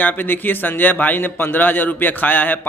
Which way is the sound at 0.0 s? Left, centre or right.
Left.